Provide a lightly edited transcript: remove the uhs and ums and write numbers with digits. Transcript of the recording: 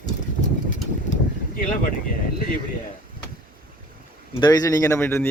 இங்கெல்லாம் பாட்டுருக்கீங்க இல்லை செய்ய? இந்த வயசுல நீங்கள் என்ன பண்ணிட்டு இருந்தீங்க?